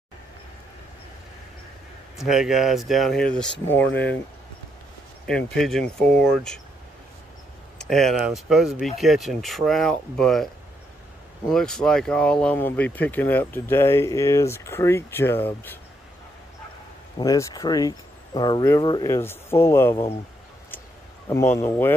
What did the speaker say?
Hey guys, down here this morning in Pigeon Forge, and I'm supposed to be catching trout, but looks like all I'm gonna be picking up today is creek chubs. This creek, our river, is full of them. I'm on the west.